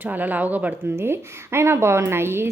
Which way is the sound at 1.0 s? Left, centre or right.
Right.